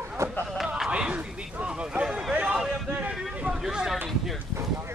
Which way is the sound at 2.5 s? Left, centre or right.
Centre.